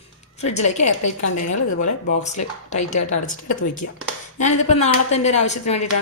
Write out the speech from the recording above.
ഫ്രിഡ്ജിലേക്ക് air tight കണ്ടെയ്നറിൽ ഇതുപോലെ ബോക്സിൽ ടൈറ്റായിട്ട് അടച്ചിട്ട് എടുത്ത് വയ്ക്കുക. ഞാനിതിപ്പോൾ നാളത്തെ എന്റെ ഒരു ആവശ്യത്തിന് വേണ്ടിയിട്ടാണ്.